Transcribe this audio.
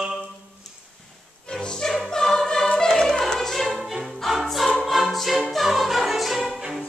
Idźcie, panowie, dajcie, a co macie, to dajcie.